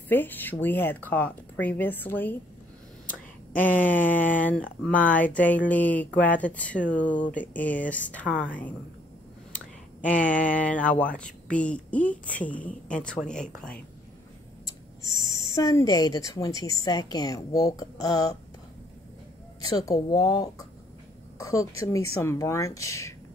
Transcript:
Fish we had caught previously. And my daily gratitude is time. And I watch BET and 28 Play. Sunday the 22nd, woke up, took a walk, cooked me some brunch.